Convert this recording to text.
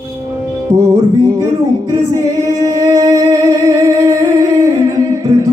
പൂർവികൻ Ugrasenan.